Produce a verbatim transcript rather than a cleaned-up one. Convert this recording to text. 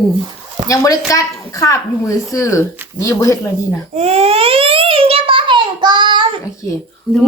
ยังบ่ได้กัดคาบอยู่มือซื่อดีบ่เฮ็ดมาดีนะ อืมยังบ่เห็นก่อน โอเค.